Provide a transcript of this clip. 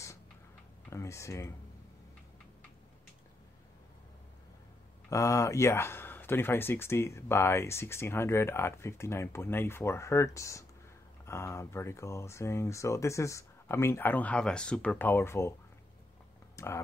Let me see. Yeah, 2560 by 1600 at 59.94 hertz. Vertical thing. So this is, I mean, I don't have a super powerful